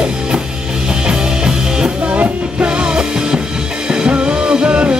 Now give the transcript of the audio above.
Like clouds over.